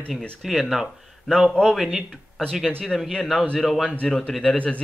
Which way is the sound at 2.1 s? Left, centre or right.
Centre.